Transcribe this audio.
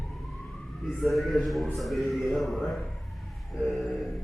Bizlere gelecek olursa belediyeler olarak.